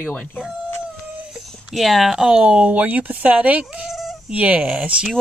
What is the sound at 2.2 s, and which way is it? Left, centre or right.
Speech, right.